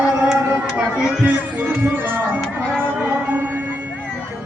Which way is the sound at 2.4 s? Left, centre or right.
Centre.